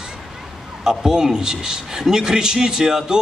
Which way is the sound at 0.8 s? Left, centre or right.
Centre.